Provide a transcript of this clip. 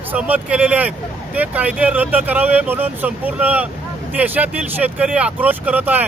संमत केलेले आहेत. ते कायदे रद्द करावे म्हणून संपूर्ण देशातील शेतकरी आक्रोश करत आहे.